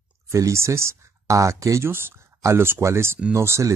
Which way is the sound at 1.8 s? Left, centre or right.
Right.